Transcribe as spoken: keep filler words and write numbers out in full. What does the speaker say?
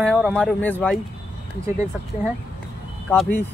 हैं और हमारे उमेश भाई पीछे देख सकते हैं, काफ़ी।